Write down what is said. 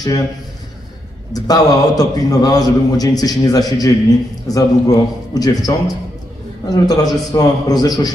Dbała o to, pilnowała, żeby młodzieńcy się nie zasiedzieli za długo u dziewcząt, a żeby towarzystwo rozeszło się.